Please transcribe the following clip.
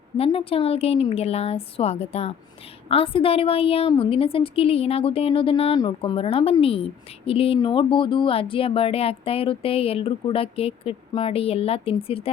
ನನ್ನ ಚಾನಲ್ಗೆ ನಿಮಗೆಲ್ಲ ಸ್ವಾಗತ. ಆಸೆ ಧಾರಾವಾಹಿಯ ಮುಂದಿನ ಸಂಚಿಕೆಯಲ್ಲಿ ಏನಾಗುತ್ತೆ ಅನ್ನೋದನ್ನು ನೋಡ್ಕೊಂಬರೋಣ ಬನ್ನಿ. ಇಲ್ಲಿ ನೋಡ್ಬೋದು, ಅಜ್ಜಿಯ ಬರ್ಡೇ ಆಗ್ತಾ ಇರುತ್ತೆ. ಎಲ್ಲರೂ ಕೂಡ ಕೇಕ್ ಕಟ್ ಮಾಡಿ ಎಲ್ಲ ತಿನ್ನಿಸಿರ್ತಾರೆ.